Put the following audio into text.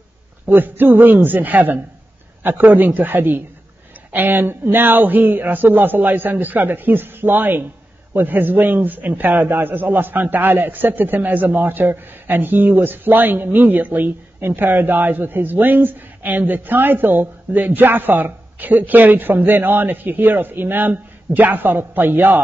with two wings in heaven, according to hadith. And now Rasulullah sallallahu alaihi wasallam described that he's flying with his wings in paradise, as Allah subhanahu wa ta'ala accepted him as a martyr, and he was flying immediately in paradise with his wings. And the title that Ja'far carried from then on, if you hear of Imam Ja'far al-Tayyar.